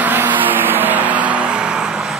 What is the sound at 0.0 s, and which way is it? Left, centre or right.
Vehicle, right.